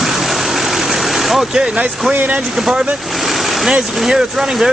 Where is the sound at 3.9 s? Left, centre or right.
Centre.